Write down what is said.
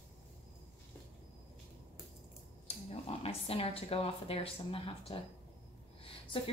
I don't want my center to go off of there, so I'm gonna have to. So if you're